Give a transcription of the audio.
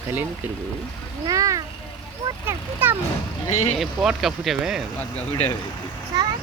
খাইলেন করবো। না, পটকা ফুটামু। এ পটকা ফুটাবেন? পটকা ফুটাবে। সবাই।